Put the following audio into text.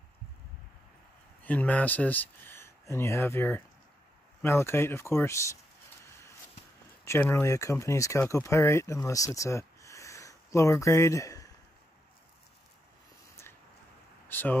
In masses, and you have your malachite, of course. Generally accompanies chalcopyrite unless it's a lower grade. So